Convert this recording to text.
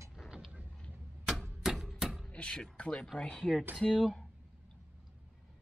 It should clip right here too.